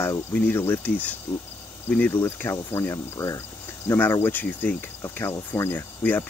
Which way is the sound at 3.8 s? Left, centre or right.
Left.